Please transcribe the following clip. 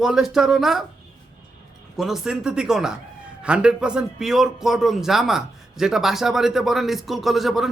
পলিস্টারও না, কোনো সিনথেটিকও না, 100% পিওর কটন জামা, যেটা বাসা বাড়িতে পরেন, স্কুল কলেজে পরেন।